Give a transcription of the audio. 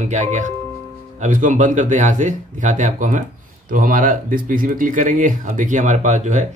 क्या गया। अब इसको हम बंद करते हैं, यहाँ से दिखाते हैं आपको हमें। तो हमारा this PC पे क्लिक करेंगे। अब देखिए हमारे पास जो है।